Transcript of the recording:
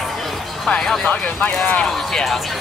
快，要找一个人帮你记录一下。